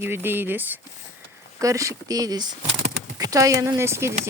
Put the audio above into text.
Gibi değiliz. Karışık değiliz. Kütahya'nın eski.